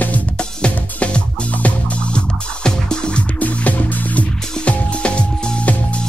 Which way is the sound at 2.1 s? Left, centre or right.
Left.